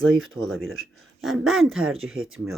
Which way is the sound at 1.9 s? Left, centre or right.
Right.